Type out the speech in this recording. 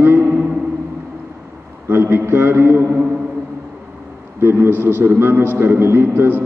Al vicario de nuestros hermanos carmelitas,